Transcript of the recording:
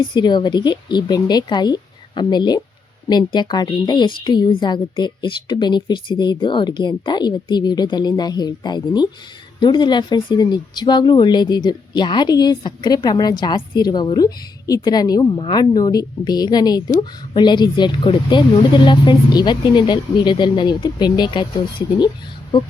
ಇರುವವರಿಗೆ ಈ ಬೆಂಡೆಕಾಯಿ ಆಮೇಲೆ ಮೆಂತ್ಯ ಕಾಳರಿಂದ ಎಷ್ಟು ಯೂಸ್ ಆಗುತ್ತೆ, ಎಷ್ಟು ಬೆನಿಫಿಟ್ಸ್ ಇದೆ ಇದು ಅವ್ರಿಗೆ ಅಂತ ಇವತ್ತು ಈ ವಿಡಿಯೋದಲ್ಲಿ ನಾನು ಹೇಳ್ತಾ ಇದ್ದೀನಿ. ನೋಡಿದ್ರಲ್ಲ ಫ್ರೆಂಡ್ಸ್, ಇದು ನಿಜವಾಗ್ಲೂ ಒಳ್ಳೆಯದು. ಇದು ಯಾರಿಗೆ ಸಕ್ಕರೆ ಪ್ರಮಾಣ ಜಾಸ್ತಿ ಇರುವವರು ಈ ಥರ ನೀವು ಮಾಡಿ ನೋಡಿ, ಬೇಗನೆ ಇದು ಒಳ್ಳೆ ರಿಸಲ್ಟ್ ಕೊಡುತ್ತೆ. ನೋಡಿದ್ರಲ್ಲ ಫ್ರೆಂಡ್ಸ್, ಇವತ್ತಿನ ವಿಡಿಯೋದಲ್ಲಿ ನಾನು ಇವತ್ತು ಬೆಂಡೆಕಾಯಿ ತೋರಿಸಿದ್ದೀನಿ. ಓಕೆ.